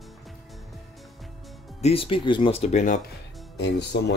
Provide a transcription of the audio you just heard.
These speakers must have been up in someone